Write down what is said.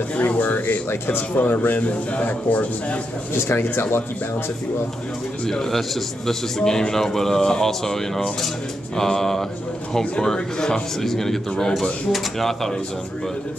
Three where it like hits the front of the rim and backboard and just kind of gets that lucky bounce, if you will. Yeah, that's just the game. But also, home court, obviously he's gonna get the roll. But I thought it was in. But.